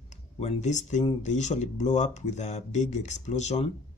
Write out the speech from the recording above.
When this thing, they usually blow up with a big explosion.